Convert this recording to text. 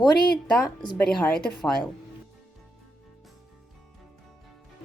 Та зберігаєте файл.